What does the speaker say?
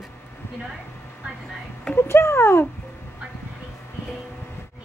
You know? I don't know. Good job. I just hate seeing.